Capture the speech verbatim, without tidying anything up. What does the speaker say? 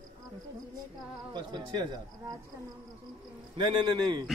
आपके जिले का पचपन छः हजार। राज्य का नाम रोशन किया। नहीं नहीं नहीं नहीं।